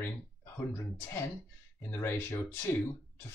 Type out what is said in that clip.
110 in the ratio 2 to